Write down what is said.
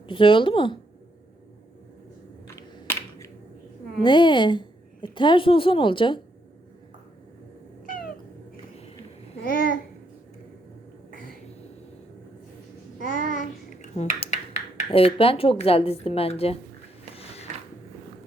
Güzel oldu mu? Ne? Ters olsa ne olacak? Hı. Evet, ben çok güzel dizdim bence.